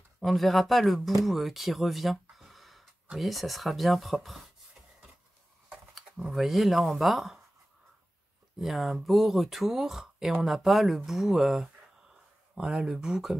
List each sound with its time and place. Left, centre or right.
0.2 s speech: centre
6.3 s speech: centre
8.5 s speech: centre